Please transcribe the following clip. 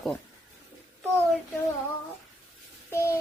보조.